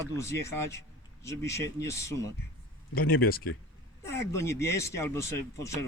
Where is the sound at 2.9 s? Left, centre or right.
Left.